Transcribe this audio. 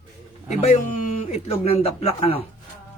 Iba yung itlog ng daplak, ano?